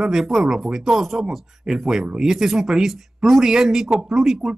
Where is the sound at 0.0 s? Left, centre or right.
Centre.